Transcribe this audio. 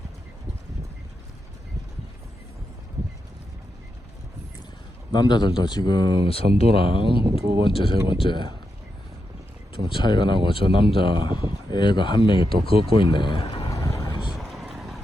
남자들도 지금 선두랑 두 번째, 세 번째 좀 차이가 나고, 저 남자 애가 한 명이 또 걷고 있네.